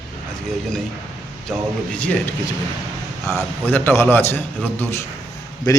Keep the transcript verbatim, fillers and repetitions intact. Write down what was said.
আজকে ওই জন্যই জামা কাপড় ভিজিয়ে একটু কেচে ফেলি। আর ওয়েদারটা ভালো আছে, রোদ্দুর বেরিয়ে।